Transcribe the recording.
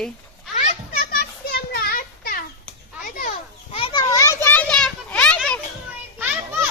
আটটা পাচ্ছি আমরা, আটটা। এই তো, এই তো, এই যে, এই যে, এই যে।